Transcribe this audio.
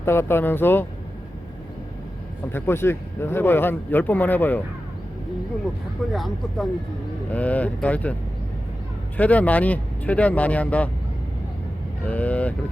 왔다 갔다 하면서 한 100번씩 해봐요. 한 10번만 해봐요. 이건 뭐 100번이 아무것도 아니지. 예, 그러니까 하여튼 최대한 많이 한다. 예, 그렇게.